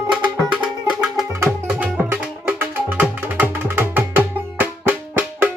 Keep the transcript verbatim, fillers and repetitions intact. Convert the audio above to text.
(no speech)